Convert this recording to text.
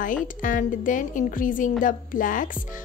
White and then increasing the blacks.